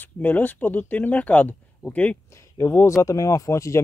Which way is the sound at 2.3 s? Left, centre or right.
Left.